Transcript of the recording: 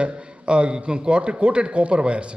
Coated copper wires.